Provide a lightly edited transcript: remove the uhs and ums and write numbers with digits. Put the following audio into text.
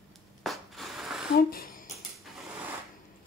Hop.